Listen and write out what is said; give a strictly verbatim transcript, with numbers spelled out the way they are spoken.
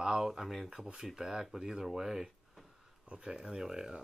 Out. I mean, a couple feet back, but either way. Okay, anyway. Uh,